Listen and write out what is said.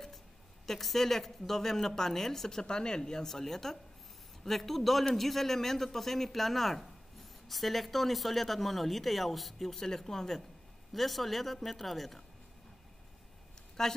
Tek select do vem në panel, sepse panel janë soletat, dhe këtu dolën gjithë elementët, po themi planar. Selektoni soletat monolite, ja u selektuan vetë, dhe soletat me traveta.